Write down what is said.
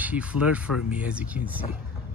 She flirts for me, as you can see.